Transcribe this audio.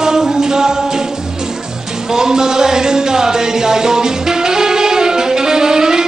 Luna, come te viene in capo di I love you.